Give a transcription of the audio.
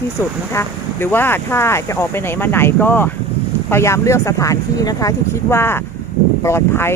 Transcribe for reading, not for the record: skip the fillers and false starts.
ที่สุดนะคะ หรือว่าถ้าจะออกไปไหนมาไหนก็ พยายามเลือกสถานที่นะคะ ที่คิดว่า ปลอดภัย